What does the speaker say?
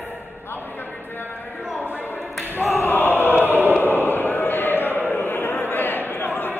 I'll pick up your tab.